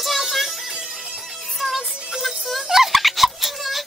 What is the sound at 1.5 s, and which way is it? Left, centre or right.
Music, centre.